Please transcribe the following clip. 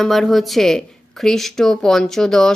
Number হচ্ছে খ্রিস্ট পঞ্চদশ।